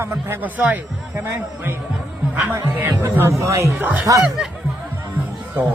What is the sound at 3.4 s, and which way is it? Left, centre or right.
Speech, right.